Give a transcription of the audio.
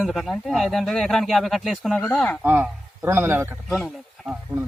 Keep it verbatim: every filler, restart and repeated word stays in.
వందల కట్టలు అంటే ఐదు వందలు ఎకరానికి యాభై కట్టలు వేసుకున్నా కూడా ఆ, రెండు వందల యాభై కట్టలు. రెండు వందల యాభై. ఆ, రెండు వందల.